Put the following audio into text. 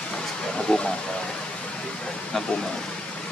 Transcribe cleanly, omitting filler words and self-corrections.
那部吗？那部吗？